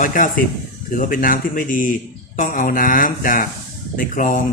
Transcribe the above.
190 ถือว่าเป็นน้ำที่ไม่ดี ต้องเอาน้ำจากในคลอง